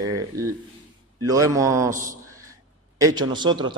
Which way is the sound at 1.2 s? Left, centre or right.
Centre.